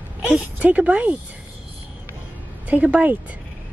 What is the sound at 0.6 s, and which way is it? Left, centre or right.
Speech, centre.